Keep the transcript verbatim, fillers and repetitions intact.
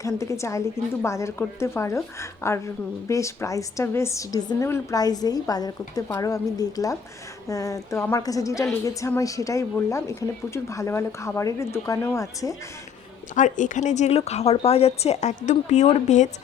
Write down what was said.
এখান থেকে চাইলে কিন্তু বাজার করতে পারো, আর বেশ প্রাইসটা বেশ রিজনেবল প্রাইসেই বাজার করতে পারো, আমি দেখলাম। তো আমার কাছে যেটা লেগেছে আমি সেটাই বললাম। এখানে প্রচুর ভালো ভালো খাবারের দোকানও আছে। আর এখানে যেগুলো খাবার পাওয়া যাচ্ছে একদম পিওর ভেজ।